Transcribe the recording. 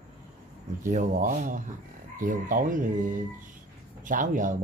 Chiều bỏ, chiều tối thì 6 giờ.